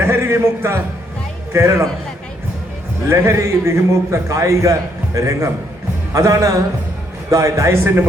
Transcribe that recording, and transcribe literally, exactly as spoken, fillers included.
ലഹരി വിമുക്ത കേരളം, ലഹരി വിമുക്ത കായിക രംഗം, അതാണ് ഡയസിന്.